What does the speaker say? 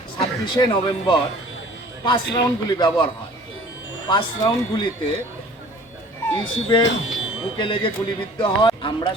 26শে November 5 round গুলি ব্যবহার হয়। 5 রাউন্ড গুলিতে ইউসুফের বুকে লেগে গুলিবিদ্ধ হয়। আমরা।